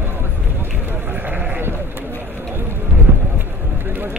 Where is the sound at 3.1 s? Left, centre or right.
Right.